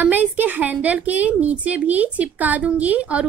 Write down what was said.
अब मैं इसके हैंडल के नीचे भी चिपका दूंगी और